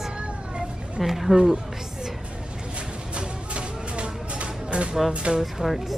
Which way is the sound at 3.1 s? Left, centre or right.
Right.